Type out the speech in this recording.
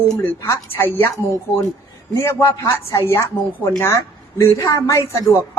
มิหรือพระชัยมงคล เรียกว่าพระชัยมงคลนะ หรือถ้าไม่สะดวก